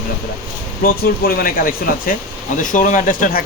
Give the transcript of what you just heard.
আপনারা। প্রচুর পরিমাণে কালেকশন আছে। আমাদের শোরুম অ্যাড্রেসটা ঢাকা।